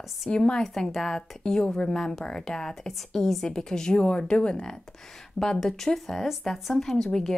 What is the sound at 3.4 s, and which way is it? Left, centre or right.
Speech, centre.